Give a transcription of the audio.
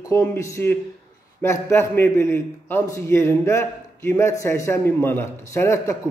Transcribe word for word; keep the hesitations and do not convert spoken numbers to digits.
Kombisi, mətbəx mebeli hamısı yerində. Qiymət səksən min manatdır. Sənəd də.